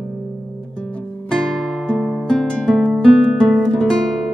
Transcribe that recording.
(no speech)